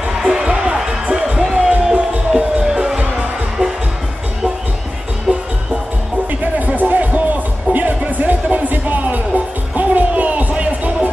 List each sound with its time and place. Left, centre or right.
0.2 s music: centre
6.4 s music: right